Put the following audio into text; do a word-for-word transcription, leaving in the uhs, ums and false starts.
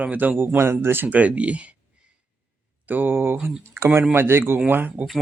મિત્રો, ગોગમાના દર્શન કરી દઈએ. તો કમેન્ટમાં જય ગોગમા ગોગમા.